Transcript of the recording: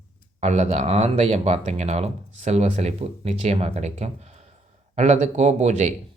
அல்லது ஆந்தையை பார்த்தீங்கனாலும் செல்வ செழிப்பு நிச்சயமாக கிடைக்கும். அல்லது கோபூஜை.